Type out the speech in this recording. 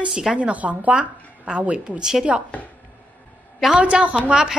洗干净的黄瓜，把尾部切掉，然后将黄瓜拍。